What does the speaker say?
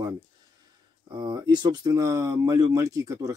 И, собственно, мальки, которых